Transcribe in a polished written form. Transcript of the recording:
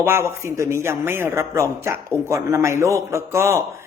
ว่าวัคซีนตัวนี้ยังไม่รับรองจากองค์กรอนามัยโลก แล้วก็